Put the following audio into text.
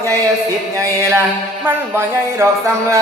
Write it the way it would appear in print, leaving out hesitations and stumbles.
ใหญ่สิบใหญ่ละ มันบ่ใหญ่ดอกส่ำ